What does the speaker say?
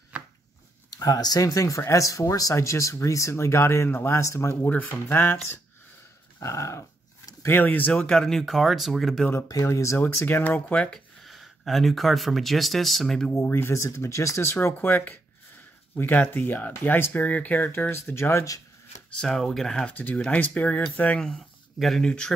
Same thing for S-Force. I just recently got in the last of my order from that. Paleozoic got a new card, so we're going to build up Paleozoics again real quick. A new card for Magistus, so maybe we'll revisit the Magistus real quick. We got the Ice Barrier characters, the Judge. So we're going to have to do an Ice Barrier thing. Got a new